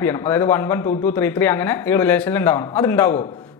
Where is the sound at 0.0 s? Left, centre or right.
Centre.